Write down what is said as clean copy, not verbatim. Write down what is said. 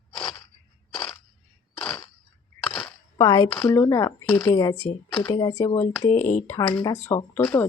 পাইপগুলো না ফেটে গেছে। ফেটে গেছে বলতে এই ঠান্ডা শক্ত তো।